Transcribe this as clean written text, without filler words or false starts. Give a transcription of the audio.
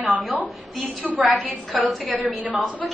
Binomial. These two brackets cuddled together mean a multiplication.